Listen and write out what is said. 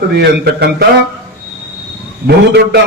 ಅಂತಕ್ಕಂಥ ಬಹುದೊಡ್ಡ.